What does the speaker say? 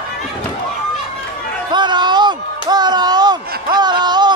¡Faraón! ¡Faraón! ¡Faraón!